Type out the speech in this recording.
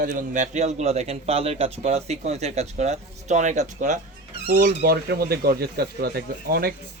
এবং ম্যাটেরিয়ালগুলো দেখেন, পালের কাজ করা, সিকোয়েন্সের কাজ করা, স্টোনের কাজ করা, ফুল বডিটার মধ্যে গর্জিয়াস কাজ করা থাকবে। অনেক।